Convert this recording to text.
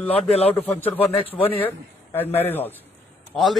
Not be allowed to function for next one year as marriage halls. All the